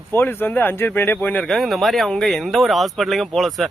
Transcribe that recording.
Police வந்து அஞ்சலி பின்னாடியே போயின்னு இருக்காங்க. இந்த மாதிரி அவங்க எந்த ஒரு ஹாஸ்பிட்டலுக்கும் போல சார்.